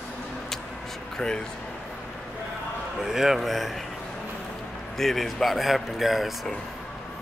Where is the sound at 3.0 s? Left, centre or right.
Centre.